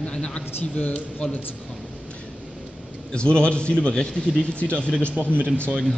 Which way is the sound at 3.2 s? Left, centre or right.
Left.